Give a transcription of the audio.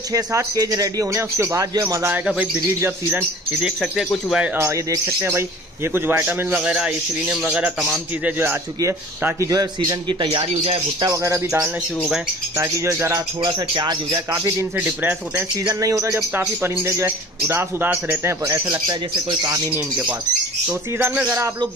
6-7 cage ready होने हैं, उसके बाद जो है मज़ा आएगा भाई ब्रीड जब सीज़न। ये देख सकते हैं कुछ ये देख सकते हैं भाई, ये कुछ विटामिन वगैरह, ये सेलेनियम वगैरह तमाम चीज़ें जो है आ चुकी है, ताकि जो है सीज़न की तैयारी हो जाए। भुट्टा वगैरह भी डालना शुरू हो गए ताकि जो है ज़रा थोड़ा सा चार्ज हो जाए। काफ़ी दिन से डिप्रेस होते हैं, सीज़न नहीं होता जब काफ़ी परिंदे जो है उदास उदास रहते हैं, पर ऐसा लगता है जैसे कोई काम ही नहीं इनके पास। तो सीज़न में ज़रा आप लोग।